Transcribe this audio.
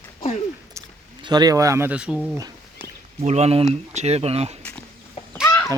Sorry, હવે આમાં તો શું બોલવાનું છે પણ.